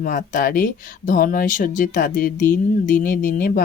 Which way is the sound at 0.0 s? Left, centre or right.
Left.